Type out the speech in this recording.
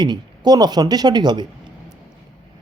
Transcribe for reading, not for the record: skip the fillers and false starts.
কোন অপশনটি সঠিক হবে?